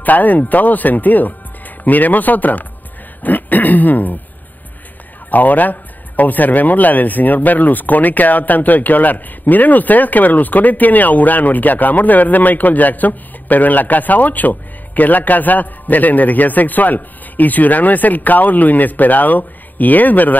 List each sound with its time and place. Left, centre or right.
0.0 s speech: left
5.3 s speech: left